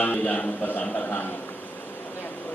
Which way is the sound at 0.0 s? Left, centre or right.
Left.